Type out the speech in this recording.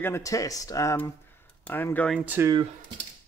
We're going to test. I'm going to